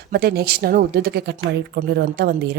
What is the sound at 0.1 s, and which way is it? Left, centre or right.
A woman's voice, right.